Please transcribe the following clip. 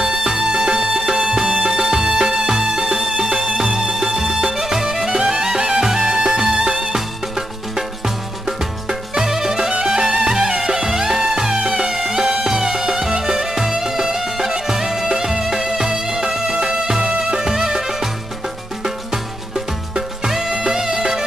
(no speech)